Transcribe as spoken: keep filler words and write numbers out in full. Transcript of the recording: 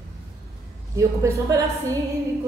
E eu comprei só um pedacinho e